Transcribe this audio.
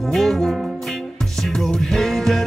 Whoa, whoa. She wrote, hey,